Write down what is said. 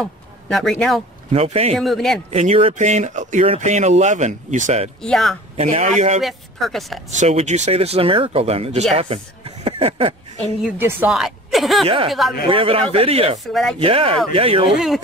Not right now. No pain. You're moving in. And you're in pain 11, you said. Yeah. And now you have with Percocets. So would you say this is a miracle then? It just happened. And you just saw it. Yeah. We have it on video. Yeah, you're.